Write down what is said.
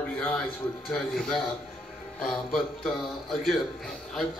RBIs would tell you that. But again, I